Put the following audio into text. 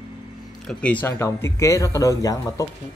Cực kỳ sang trọng, thiết kế rất là đơn giản mà tốt.